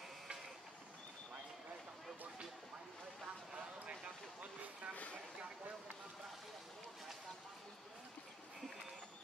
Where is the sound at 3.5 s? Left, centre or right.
Right.